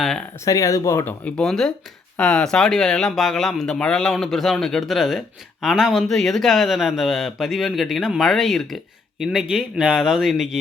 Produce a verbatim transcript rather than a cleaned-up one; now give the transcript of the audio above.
சரி, அது போகட்டும். இப்போ வந்து சாவடி வேலையெல்லாம் பார்க்கலாம். இந்த மழைலாம் ஒன்றும் பெருசாக ஒன்றும் கெடுத்துறாது. ஆனால் வந்து எதுக்காக அதை நான் அந்த பதிவேன்னு கேட்டிங்கன்னா, மழை இருக்குது இன்றைக்கி. அதாவது இன்றைக்கி.